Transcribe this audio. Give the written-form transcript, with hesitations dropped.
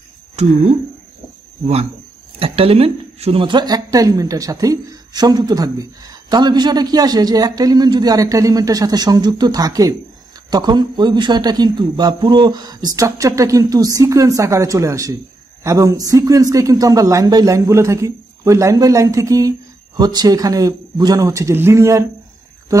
2 1, একটা এলিমেন্ট শুধুমাত্র একটা এলিমেন্টের সাথেই সংযুক্ত থাকবে। তাহলে বিষয়টা কি আসে যে একটা এলিমেন্ট যদি আরেকটা এলিমেন্টের সাথে সংযুক্ত থাকে তখন ওই বিষয়টা কিন্তু বা পুরো স্ট্রাকচারটা কিন্তু সিকোয়েন্স আকারে চলে আসে, এবং সিকোয়েন্সকে কিন্তু আমরা line by line বলে থাকি। ওই line by line থেকেই হচ্ছে এখানে বোঝানো হচ্ছে যে লিনিয়ার। তো।